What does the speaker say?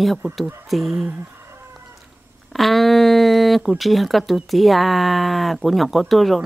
Yog kuv tus txiv. Kuv tsis yog koj tus txiv a, kuv nyuam qhuav tuaj zaum.